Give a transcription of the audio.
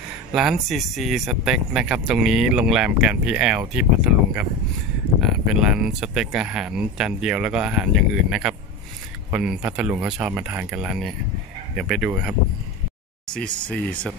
ร้าน CC สเต็กนะครับ ตรงนี้โรงแรมแกรนด์พีแอลที่พัทลุงครับ เป็นร้านสเต็กอาหารจานเดียวแล้วก็อาหารอย่างอื่นนะครับ คนพัทลุงเขาชอบมาทานกันร้านนี้ เดี๋ยวไปดูครับ CC ส